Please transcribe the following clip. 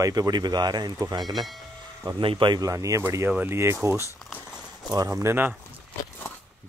पाइपें बड़ी बेकार है, इनको फेंकना है और नई पाइप लानी है बढ़िया वाली, एक होस। और हमने ना।